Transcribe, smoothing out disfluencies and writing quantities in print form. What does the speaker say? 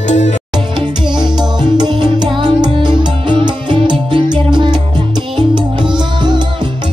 Pikir ngombe dawet, dipikir marake mumet.